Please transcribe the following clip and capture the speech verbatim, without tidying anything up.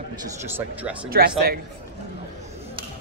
Which is just like dressing. Dressing. Yourself.